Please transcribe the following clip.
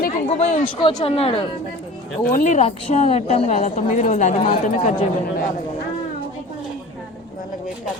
కుంకుమ ఉంచుకోవచ్చు అన్నాడు. ఓన్లీ రక్ష కట్టాం కదా 9 రోజులు, అది మాత్రమే కట్ చేయమన్నాడు ఆయన.